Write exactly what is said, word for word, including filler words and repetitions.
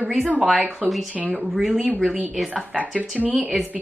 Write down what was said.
The reason why Chloe Ting really, really is effective to me is because